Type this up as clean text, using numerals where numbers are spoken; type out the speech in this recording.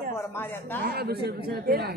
போற மாதிரியாத்தா.